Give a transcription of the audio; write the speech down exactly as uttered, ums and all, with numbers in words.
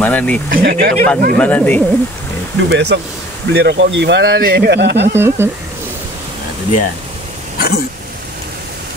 Gimana nih? Ke depan gimana nih? Duh, besok beli rokok gimana nih? Nah, itu dia.